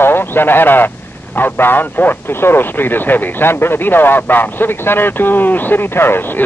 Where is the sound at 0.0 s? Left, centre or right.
Left.